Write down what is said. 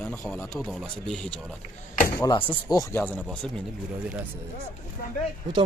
Holati xudo xolasa behijolat. Olasiz, oh gazini bosib minib yuraverasiz. Bu.